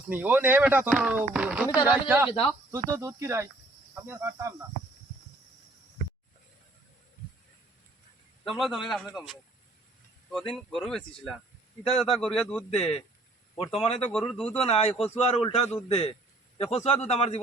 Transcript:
নি, ও নে বেটা, তোর দুধ তুমি তো কিরাই যা। যাও। তুই তো দুধ কিরাই, আমি আর পারতাম না। দমলো, দমলো, আপনে দমলো। ওদিন গরু বেচিছিলা, ইতা যেটা গরুয়ে দুধ দে, বর্তমানে তো গরুর দুধও নাই, কচুয়ার উল্টা দুধ দে। এ কচুয়া দুধ আমার জীবন।